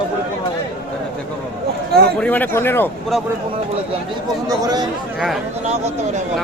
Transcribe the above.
পুরোপুরি মানে 15? পুরোপুরি 15 বলে দিলাম, যদি পছন্দ করে। হ্যাঁ। পছন্দ না করতে পারে।